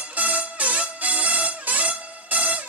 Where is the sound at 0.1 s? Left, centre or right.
Right.